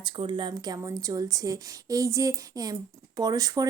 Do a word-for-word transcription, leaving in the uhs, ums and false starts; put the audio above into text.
করলাম, কেমন চলছে, এই যে পরস্পর।